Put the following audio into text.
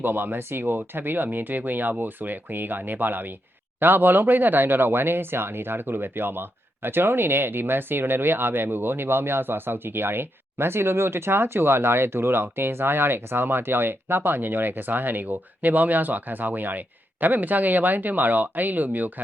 ပေါ်မှာမက်ဆီကိုထပ်ပြီးတော့မြင်တွေ့ခွင့်ရဖို့ဆိုတဲ့အခွင့်အရေးကနည်းပါးလာပြီ။ဒါဘောလုံးပရိသတ်တိုင်းအတွက်တော့ဝမ်းနည်းစရာအနေအထားတစ်ခုလိုပဲပြောရမှာ။ကျွန်တော်တို့အနေနဲ့ဒီမက်ဆီရိုနယ်ဒိုရဲ့အားပြိုင်မှုကိုနှစ်ပေါင်းများစွာစောင့်ကြည့်ခဲ့ရတယ်။မက်ဆီလိုမျိုးတခြားဂြိုဟ်ကလာတဲ့သူလို့တောင်တင်စားရတဲ့ကစားသမားတယောက်ရဲ့လှပညံ့ညောတဲ့ကစားဟန်တွေကိုနှစ်ပေါင်းများစွာခံစားခွင့်ရတယ်။ဒါပေမဲ့မကြာခင်ရက်ပိုင်းအတွင်းမှာတော့အဲ့ဒီလိုမျိုးခံ